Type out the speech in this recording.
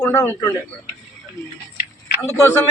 ఉంటుండే. అందుకోసమే.